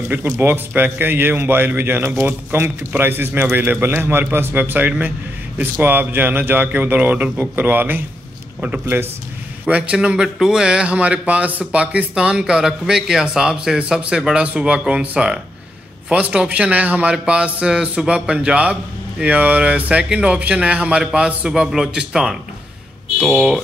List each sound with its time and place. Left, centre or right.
0.4 s a man's voice: right
9.7 s a man's voice: centre
23.2 s speech: centre